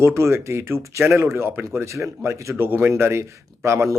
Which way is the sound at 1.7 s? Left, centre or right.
Right.